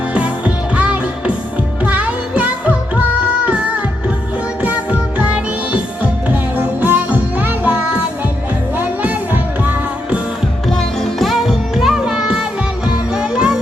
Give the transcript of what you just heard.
সাথে আড়ি। কাল যাব ঘর, পরশু যাব বাড়ি। লা লা লা লা লা লা লা লা লা লা লা লা লা লা লা লা।